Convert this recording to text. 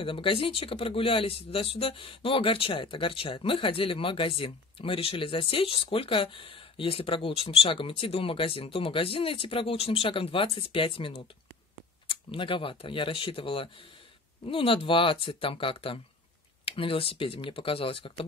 До магазинчика прогулялись, туда-сюда. Ну, огорчает, огорчает. Мы ходили в магазин. Мы решили засечь, сколько, если прогулочным шагом идти до магазина. До магазина идти прогулочным шагом 25 минут. Многовато. Я рассчитывала, ну, на 20 там как-то. На велосипеде мне показалось как-то.